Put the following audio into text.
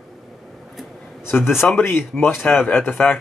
So somebody must have at the factory.